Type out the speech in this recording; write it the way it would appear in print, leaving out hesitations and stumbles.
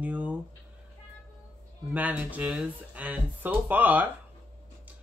New managers, and so far,